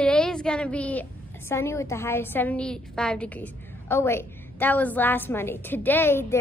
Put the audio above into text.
Today is going to be sunny with the high of 75 degrees. Oh wait, that was last Monday. Today